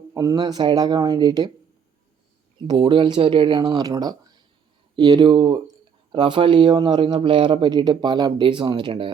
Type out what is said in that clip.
ഒന്ന് സൈഡാക്കാൻ വേണ്ടിയിട്ട് ബോർഡ് കളിച്ച പരിപാടിയാണെന്ന് അറിഞ്ഞൂടാ. ഈ ഒരു റഫ ലിയോ എന്ന് പറയുന്ന പ്ലെയറെ പറ്റിയിട്ട് പല അപ്ഡേറ്റ്സ് വന്നിട്ടുണ്ട്.